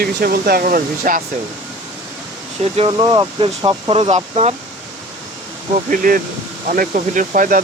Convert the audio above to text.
বিষয় বলতে একবার ভিসা আছেও, সেটি হলো আপনার সব খরচ আপনার, কপিলের অনেক কপিলের ফায়দা।